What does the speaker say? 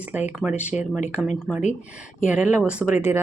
Like ಮಾಡಿ, share ಮಾಡಿ, comment ಮಾಡಿ. ಯಾರೆಲ್ಲ ಹೊಸಬರಿದ್ದೀರಾ.